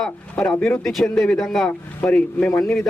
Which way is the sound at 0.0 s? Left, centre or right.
Centre.